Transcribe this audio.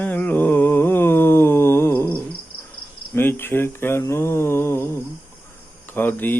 মিছে কেন কাঁদি।